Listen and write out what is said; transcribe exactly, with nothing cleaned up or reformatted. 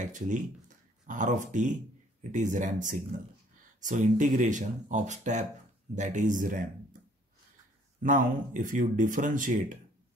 Actually r of t, it is ramp signal. So integration of step, that is ramp. Now if you differentiate